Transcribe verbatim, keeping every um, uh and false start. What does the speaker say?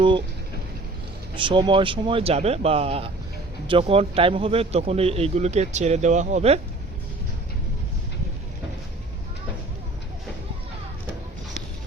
সময় সময় যাবে বা যখন টাইম হবে তখনই এইগুলোকে ছেড়ে দেওয়া হবে।